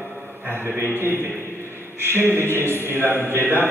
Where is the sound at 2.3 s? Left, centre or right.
Right.